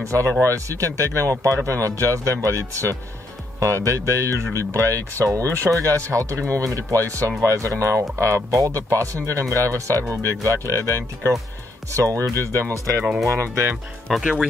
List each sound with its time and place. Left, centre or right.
0.0 s speech: right
14.2 s speech: centre